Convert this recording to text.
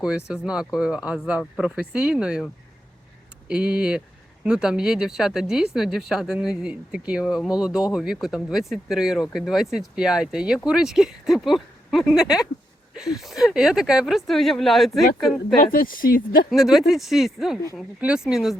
Якоюсь ознакою, а за професійною. І ну, там є дівчата, дійсно дівчата, ну, такі молодого віку, там 23 роки, 25, а є курочки, типу мене. І я така, я просто уявляю цей контент. 26, да? Ну, 26, ну, плюс-мінус.